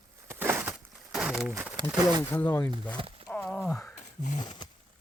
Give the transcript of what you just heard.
황철나무 산사방입니다. 아,